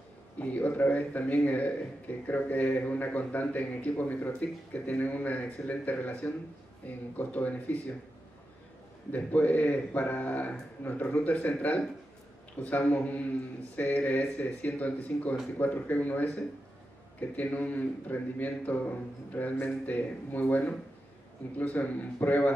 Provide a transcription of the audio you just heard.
Y otra vez también, que creo que es una constante en equipos MikroTik, que tienen una excelente relación en costo-beneficio. Después, para nuestro router central, usamos un CRS 12524G1S, que tiene un rendimiento realmente muy bueno. Incluso en pruebas.